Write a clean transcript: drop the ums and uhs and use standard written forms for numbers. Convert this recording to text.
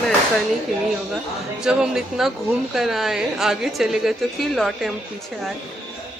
ऐसा नहीं कि नहीं होगा। जब हम इतना घूम कर आए, आगे चले गए तो फिर लौटे हम पीछे आए।